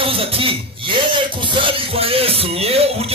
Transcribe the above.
Yavuze ati yeye kusali kwa Yesu yewe uburyo.